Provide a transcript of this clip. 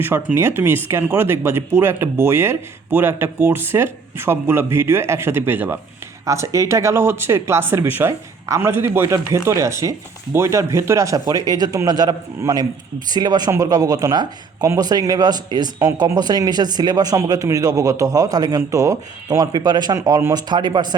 Shot নিয়ে তুমি scan করে দেখবা যে পুরো একটা বইয়ের, পুরো একটা কোর্সের সবগুলো ভিডিও একসাথে পেয়ে যাবা। আচ্ছা, এইটা গেল হচ্ছে ক্লাসের বিষয়। আমরা যদি বইটার ভেতরে আসি, বইটার ভেতরে আসার পরে এই যে তোমরা যারা মানে সিলেবাস সম্পর্কে অবগত না, কম্পালসারি ইংলিশের সিলেবাস সম্পর্কে তুমি যদি অবগত হও, তাহলে কিন্তু তোমার প্রিপারেশান অলমোস্ট 30%